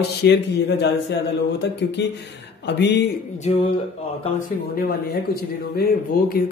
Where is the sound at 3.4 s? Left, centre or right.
Left.